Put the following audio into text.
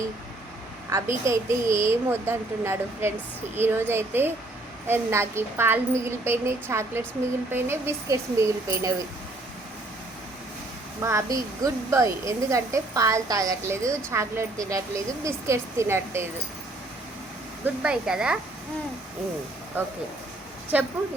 అభికైతే ఏం వద్దంటున్నాడు ఫ్రెండ్స్. ఈరోజైతే నాకు ఈ పాలు మిగిలిపోయినాయి, చాక్లెట్స్ మిగిలిపోయినాయి, బిస్కెట్స్ మిగిలిపోయినవి. మా అభి గుడ్ బాయ్, ఎందుకంటే పాలు తాగట్లేదు, చాక్లెట్ తినట్లేదు, బిస్కెట్స్ తినట్లేదు. గుడ్ బాయ్ కదా? ఓకే, చెప్పు.